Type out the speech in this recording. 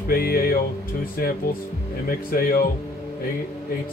HBAO, 2 samples, MXAO,